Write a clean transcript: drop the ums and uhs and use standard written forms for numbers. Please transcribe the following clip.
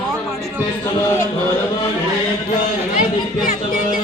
ನಮೋ ನಮೋ ಗಣೇಭ್ಯೋ ಗಣಪತಿಭ್ಯಶ್ಚ.